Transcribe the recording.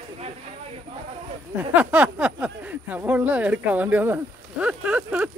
ഞാൻ ഫോണില് എടുക്കാൻ വേണ്ടി വന്നതാ.